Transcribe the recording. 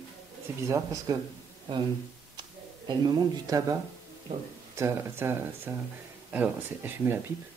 C'est bizarre parce que elle me montre du tabac. Alors, elle fumait la pipe.